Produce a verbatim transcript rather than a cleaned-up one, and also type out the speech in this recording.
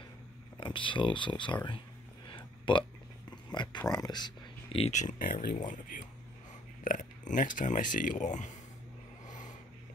I'm so, so sorry. But I promise each and every one of you that next time I see you all,